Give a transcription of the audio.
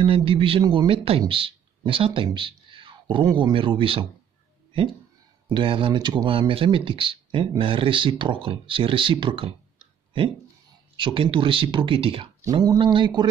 Na division qo me times, me sa times. Rua qo me rau veisau. E? Dua yacana tiko va mathematics, e? Na reciprocal, se reciprocal. E? So kedatou reciprocate ka. Na gauna ga iko.